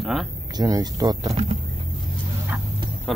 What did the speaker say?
¿Ah? Yo no he visto otra.